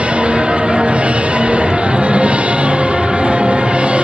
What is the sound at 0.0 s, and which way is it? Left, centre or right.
Music, right.